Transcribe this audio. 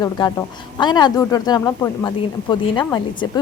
കൊടുക്കാം കേട്ടോ. അങ്ങനെ അതും ഇട്ട് കൊടുത്ത് നമ്മൾ പുതിന, മല്ലിച്ചപ്പ്,